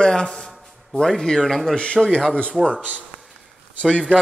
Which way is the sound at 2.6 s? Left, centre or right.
Left.